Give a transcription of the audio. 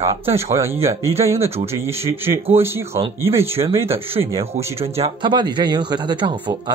在朝阳医院，李占英的主治医师是郭希恒，一位权威的睡眠呼吸专家。他把李占英和她的丈夫安。